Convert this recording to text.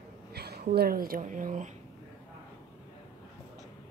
Literally don't know.